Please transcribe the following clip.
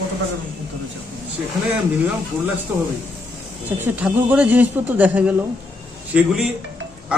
কত টাকার উদ্ধার হয়েছে আপনাদের? সেখানে মিনিমাম 4 লাখ তো হবেই। ঠাকুর করে জিনিসপত্র দেখা গেল। সেগুলি।